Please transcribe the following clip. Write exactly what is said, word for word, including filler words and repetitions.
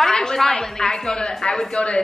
I would like, I go to I would go to.